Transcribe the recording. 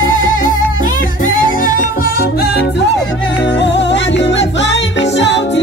And you will find me shouting.